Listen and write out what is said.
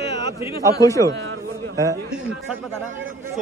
आप खुश हो? सच बताना।